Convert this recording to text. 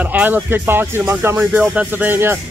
I Love Kickboxing in Montgomeryville, Pennsylvania.